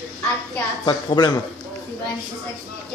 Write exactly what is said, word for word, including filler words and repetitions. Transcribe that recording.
À quatre. Pas de problème. C'est vrai, c'est ça.